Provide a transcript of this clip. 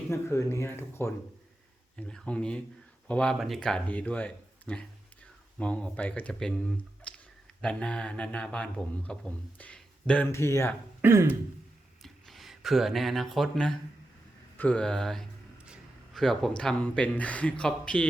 เมื่อคืนนี้นะทุกคน เห็นไหมห้องนี้ เพราะว่าบรรยากาศดีด้วยนะ มองออกไปก็จะเป็น ด้านหน้าบ้านผมครับผม เดิมทีอะ เผื่อในอนาคตนะ เผื่อผมทำเป็น coffee.